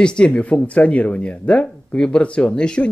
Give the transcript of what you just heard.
Системе функционирования, да, к вибрационной, еще.